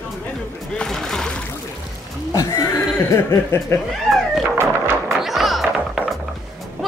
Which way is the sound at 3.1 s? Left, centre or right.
Left.